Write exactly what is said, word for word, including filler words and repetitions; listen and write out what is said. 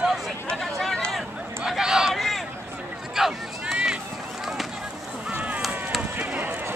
I got.